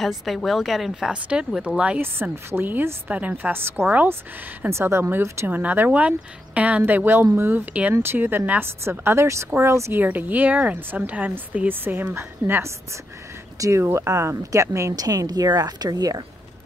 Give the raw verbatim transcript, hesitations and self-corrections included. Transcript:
Because they will get infested with lice and fleas that infest squirrels, and so they'll move to another one, and they will move into the nests of other squirrels year to year, and sometimes these same nests do um, get maintained year after year.